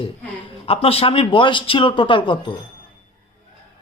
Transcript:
হ্যাঁ। আপনার স্বামীর বয়স ছিল টোটাল কত?